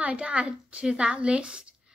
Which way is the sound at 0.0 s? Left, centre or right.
Right.